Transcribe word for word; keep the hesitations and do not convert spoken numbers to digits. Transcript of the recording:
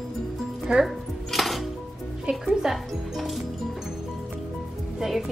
Her? Pick Cruza. Is that your